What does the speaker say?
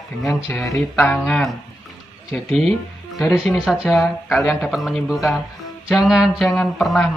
dengan jari tangan. Jadi dari sini saja kalian dapat menyimpulkan, jangan pernah.